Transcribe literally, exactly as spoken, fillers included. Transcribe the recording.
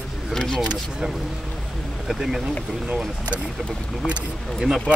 Зруйнована система. Академія наук — зруйнована система. Її треба відновити і на базі.